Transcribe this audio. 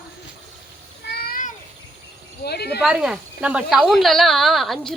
இங்க பாருங்க, நம்ம டவுன்லலாம் 5.